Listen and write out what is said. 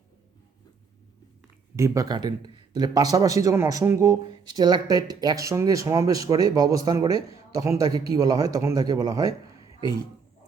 ঢিপ বা কার্টেন। তাহলে পাশাপাশি যখন অসংখ্য স্ট্যালাকটাইট একসঙ্গে সমাবেশ করে বা অবস্থান করে তখন তাকে কি বলা হয়? তখন তাকে বলা হয় এই।